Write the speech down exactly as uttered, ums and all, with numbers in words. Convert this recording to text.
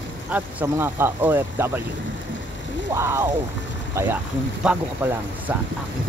At sa mga ka-O F W. Wow! Kaya kung bago ka pa lang sa aking